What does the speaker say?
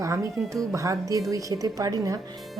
আমি কিন্তু ভাত দিয়ে দই খেতে পারি না।